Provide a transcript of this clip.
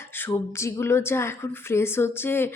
সবজিগুলো যা এখন ফ্রেশ হচ্ছে।